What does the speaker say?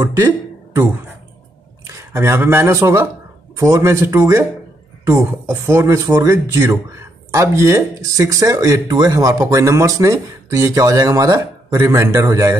42। अब यहाँ पे माइनस होगा, 4 में से 2 गए 2 और 4 में से 4 गए 0। अब ये 6 है और ये 2 है, हमारे पास कोई नंबर्स नहीं, तो ये क्या हो जाएगा, हमारा रिमाइंडर हो जाएगा।